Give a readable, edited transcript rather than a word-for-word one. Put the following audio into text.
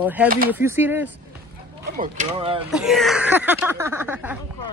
Heavy, if you see this. I'm a grown ass man.